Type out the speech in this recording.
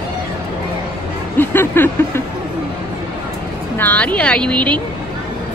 Nadia, are you eating?